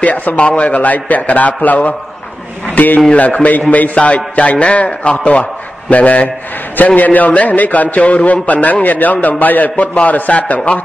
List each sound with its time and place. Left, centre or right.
0.0 s a man's voice: left
0.4 s a man's voice: left
3.2 s a man's voice: left